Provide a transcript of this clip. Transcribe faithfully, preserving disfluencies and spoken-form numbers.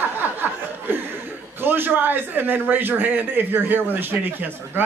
Close your eyes and then raise your hand if you're here with a shitty kisser. Go